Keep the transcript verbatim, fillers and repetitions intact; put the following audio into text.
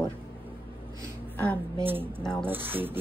Amen. Now let's read.